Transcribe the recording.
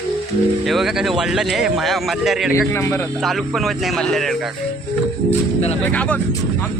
हे बघा कसं वडलं नाही माझ्या मधल्या रेडकाक नंबर चालूक पण होत नाही मधल्या रेडकाक. चला.